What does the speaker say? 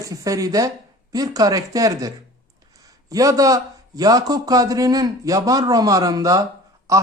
Feride bir karakterdir. Ya da Yakup Kadri'nin Yaban romanında.